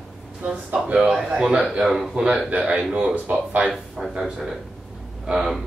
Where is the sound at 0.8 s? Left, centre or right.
Right.